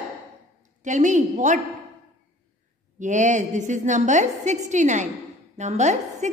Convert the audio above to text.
Tell me what? Yes, this is number 69. Number